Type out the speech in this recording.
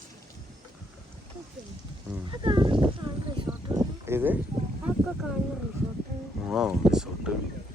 ഇത് ആ റിസോർട്ട്.